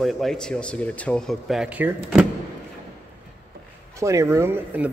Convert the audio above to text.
Lights. You also get a tow hook back here. Plenty of room in the